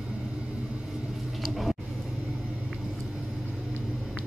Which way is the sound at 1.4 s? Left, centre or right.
Centre.